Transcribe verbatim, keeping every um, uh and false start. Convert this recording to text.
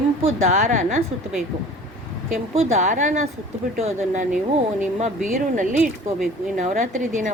ಕೆಂಪು ದಾರಾನ ಸುತ್ತಬೇಕು. ಕೆಂಪು ದಾರಾನ ಸುತ್ತಬಿಟ್ಟು ಅದನ್ನು ನೀವು ನಿಮ್ಮ ಬೀರುನಲ್ಲಿ ಇಟ್ಕೋಬೇಕು. ಈ ನವರಾತ್ರಿ ದಿನ.